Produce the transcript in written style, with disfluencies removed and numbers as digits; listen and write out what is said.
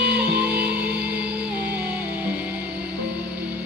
(no speech)